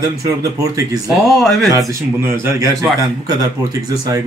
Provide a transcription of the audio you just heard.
Çorabı da Portekizli. Aa evet. Kardeşim buna özel. Gerçekten bu kadar Portekiz'e saygı.